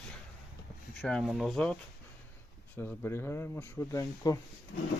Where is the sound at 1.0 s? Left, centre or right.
Centre.